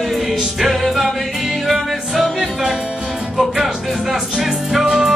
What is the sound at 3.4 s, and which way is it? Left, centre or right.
Speech, centre.